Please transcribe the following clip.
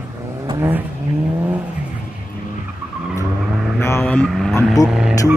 Now I'm booked 2